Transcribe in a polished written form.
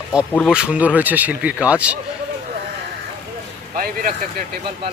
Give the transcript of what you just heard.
অপূর্ব সুন্দর হয়েছে শিল্পীর কাজ।